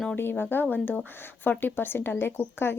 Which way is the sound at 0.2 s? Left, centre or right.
Left.